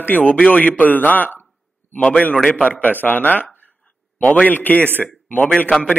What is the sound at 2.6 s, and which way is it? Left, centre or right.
Speech, left.